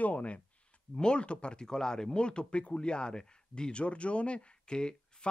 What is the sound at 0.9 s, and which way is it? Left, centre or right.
Speech, left.